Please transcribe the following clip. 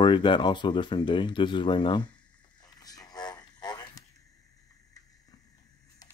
Or is that also a different day? This is right now.